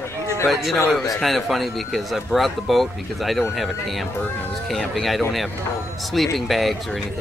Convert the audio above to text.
But you know, it was kind of funny because I brought the boat because I don't have a camper. I was camping. I don't have sleeping bags or anything.